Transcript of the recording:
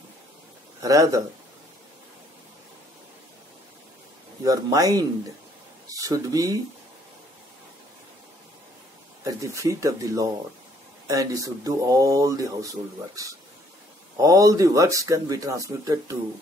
Rather, your mind should be at the feet of the Lord and you should do all the household works. All the works can be transmuted to